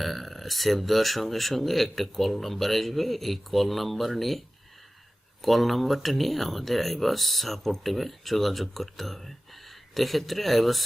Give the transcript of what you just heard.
Save দেওয়ার সঙ্গে সঙ্গে একটা কল নাম্বার আসবে। এই কল নাম্বারটা নিয়ে আমাদের আইবাস সাপোর্ট টিমে যোগাযোগ করতে হবে। তো এক্ষেত্রে আইবাস